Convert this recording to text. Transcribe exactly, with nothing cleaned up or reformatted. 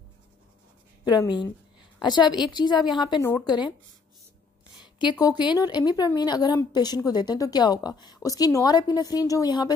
अच्छा, अब एक चीज़ आप यहाँ पे नोट करें कि कोकेन और इमिप्रामीन अगर हम पेशेंट को देते हैं तो क्या होगा, उसकी नॉर एपिनेफ्रीन जो यहाँ पे।